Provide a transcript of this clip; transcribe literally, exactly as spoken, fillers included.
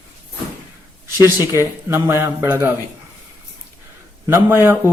ಶೀರ್ಷಿಕೆ: ನಮ್ಮಯ ಬೆಳಗಾವಿ. ನಮ್ಮಯ.